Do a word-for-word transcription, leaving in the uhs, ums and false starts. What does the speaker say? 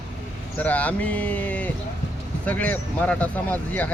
तर आम्ही सगळे मराठा समाज जे आहे.